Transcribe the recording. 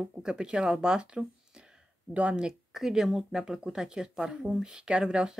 Cu căpăcel albastru. Doamne, cât de mult mi-a plăcut acest parfum și chiar vreau să